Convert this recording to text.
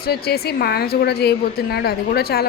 వచ్చేసి మానస్ కూడా చేయబోతున్నాడు, అది కూడా చాలా.